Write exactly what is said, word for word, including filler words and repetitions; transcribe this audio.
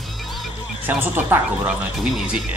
Siamo sotto attacco però, hanno detto, quindi sì.